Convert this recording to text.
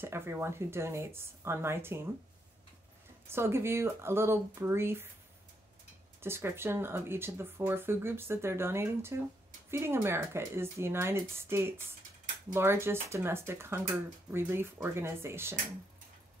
To everyone who donates on my team. So I'll give you a little brief description of each of the four food groups that they're donating to. Feeding America is the United States' largest domestic hunger relief organization.